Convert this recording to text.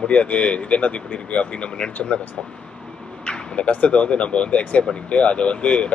முடியாது, இது என்னது இப்படி இருக்குது அப்படின்னு நம்ம நினச்சோம்னா கஷ்டம். அந்த கஷ்டத்தை வந்து நம்ம வந்து அக்செப்ட் பண்ணிக்கிட்டு அதை வந்து.